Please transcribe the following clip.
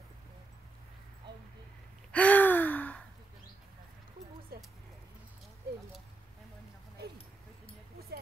Komm raus. Eli. Eli. Raus.